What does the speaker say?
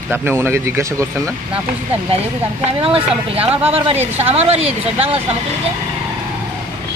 তা আপনি ওনাকে জিজ্ঞাসা করছেন না? না, কইছি তো আমি বাইরে কইছি, আমি বাংলাদেশ আমাকে লিগে, আমার বাবার বাড়ি এদেশে, আমার বাড়ি এদেশে, আমি বাংলাদেশ আমাকে লিগে।